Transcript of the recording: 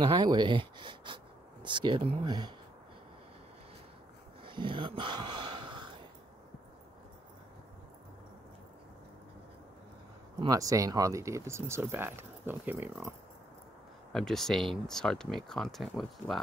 The highway. Scared him away. Yeah. I'm not saying Harley Davidsons are bad. Don't get me wrong. I'm just saying it's hard to make content with loud.